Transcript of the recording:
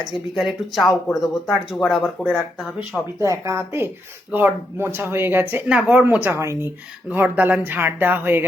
আজকে বিকালে একটু চাও করে দেবো, তার জোগাড় আবার করে রাখতে হবে। সবই তো একা হাতে। ঘর মোছা হয়ে গেছে, না ঘর মোছা হয়নি, ঘর দালান ঝাড় দেওয়া হয়ে গেছে।